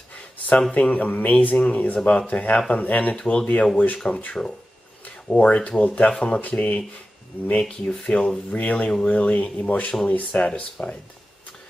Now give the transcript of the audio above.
Something amazing is about to happen, and it will be a wish come true. Or it will definitely make you feel really, really emotionally satisfied.